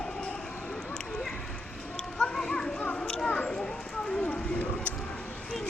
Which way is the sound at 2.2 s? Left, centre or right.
Centre.